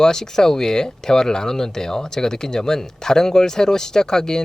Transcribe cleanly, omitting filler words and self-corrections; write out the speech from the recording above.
식사 후에 대화를 나눴는데요. 제가 느낀 점은 다른 걸 새로 시작하긴